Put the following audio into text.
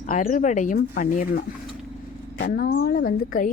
அறுவடையும் பண்ணிடணும். தன்னால் வந்து கை.